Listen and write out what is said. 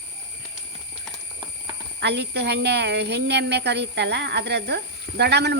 ಅಲ್ಲಿತ್ತು ಹೆಣ್ಣೆಮ್ಮೆ ಕರು ಇತ್ತಲ್ಲ, ಅದರದ್ದು ದೊಡ್ಡಮ್ಮನ.